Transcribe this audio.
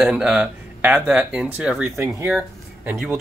And add that into everything here, and you will